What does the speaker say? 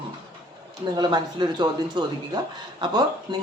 നിങ്ങൾ മനസ്സിലൊരു ചോദ്യം ചോദിക്കുക. അപ്പോൾ.